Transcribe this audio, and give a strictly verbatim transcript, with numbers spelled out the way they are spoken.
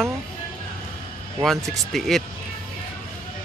one sixty-eight.